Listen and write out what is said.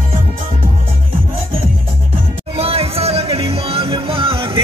Sarangadi.